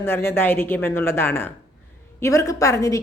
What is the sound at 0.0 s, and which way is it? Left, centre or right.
A woman's voice, centre.